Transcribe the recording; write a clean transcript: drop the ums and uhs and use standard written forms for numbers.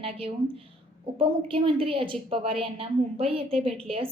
घेऊन उपमुख्यमंत्री अजित पवार यांना मुंबई येथे भेटले.